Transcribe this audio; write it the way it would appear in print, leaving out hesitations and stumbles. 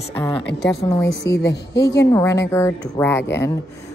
I definitely see the Hagen Renaker Dragon.